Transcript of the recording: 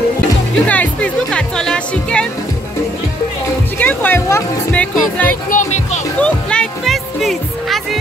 You guys, please look at Tola. She came for a walk with makeup, like full makeup, full, like face beats. As in.